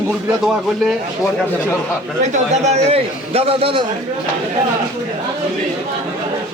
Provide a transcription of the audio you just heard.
মুরব্বীরা দোয়া করলে দোয়ার কাজ। দাদা, এই দাদা দাদা।